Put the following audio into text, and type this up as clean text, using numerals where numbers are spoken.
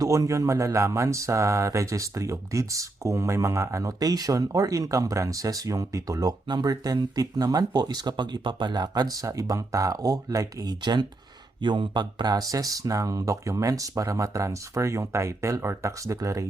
Doon yon malalaman sa Registry of Deeds kung may mga annotation or encumbrances yung titulo. Number 10 tip naman po is kapag ipapalakad sa ibang tao like agent yung pag-process ng documents para ma-transfer yung title or tax declaration.